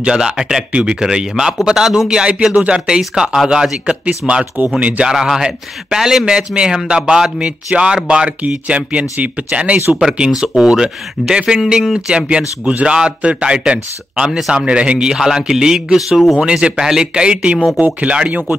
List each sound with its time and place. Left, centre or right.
0.0 s speech: centre
4.2 s speech: centre
4.7 s speech: right
5.1 s speech: centre